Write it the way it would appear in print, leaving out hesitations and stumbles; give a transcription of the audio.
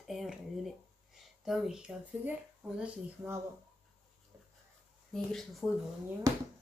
Evra, ljudi. Tommy Hilfiger, onda sam ih malo, ne igrao sam fudbal u njima.